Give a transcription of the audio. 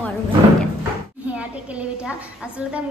আৰু মানে এতিয়া সেয়া টেকেলি পিঠা আচলতে।